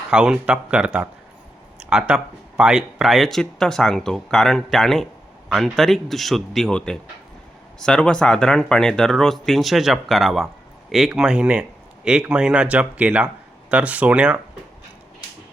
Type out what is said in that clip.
खाऊन तप करतात. आता प्रायश्चित्त सांगतो, कारण त्याने आंतरिक शुद्धी होते. सर्वसाधारणपणे दररोज 300 जप करावा. एक महिना जप केला तर सोन्या.